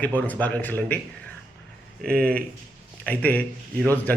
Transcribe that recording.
పౌర్ణమి శుభాకాంక్షలు అండి. అయితే ఈరోజు.